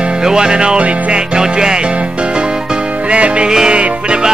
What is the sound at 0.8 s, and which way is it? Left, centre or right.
Music, right.